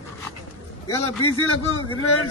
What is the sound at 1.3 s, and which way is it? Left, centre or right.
Speech, left.